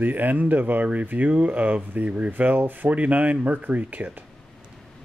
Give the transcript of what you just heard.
The end of our review of the Revell 49 Mercury kit.